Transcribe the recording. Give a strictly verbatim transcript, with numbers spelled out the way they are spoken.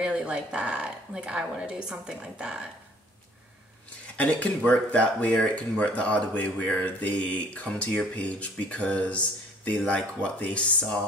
Really like that. Like, I wanna do something like that. And it can work that way, or it can work the other way where they come to your page because they like what they saw.